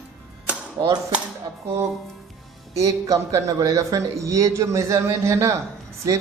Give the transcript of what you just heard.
और फ्रेंड आपको एक कम करना पड़ेगा। फ्रेंड ये जो मेजरमेंट है ना स्लीव।